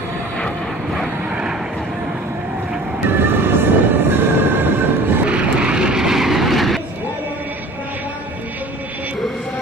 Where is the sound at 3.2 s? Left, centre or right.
Right.